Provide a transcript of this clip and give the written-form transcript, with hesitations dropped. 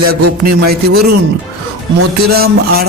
गोपनीय माहितीवरून मोतीराम.